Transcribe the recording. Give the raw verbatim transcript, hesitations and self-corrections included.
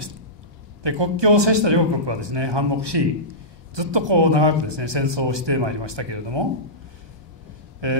で、国境を接した両国はですね、反目し、ずっとこう長くですね、戦争をしてまいりましたけれども、え